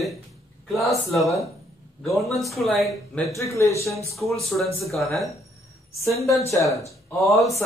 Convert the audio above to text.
Class 11 government school and matriculation school ஸ்டூடெண்ட்ஸுக்கான sentence challenge all.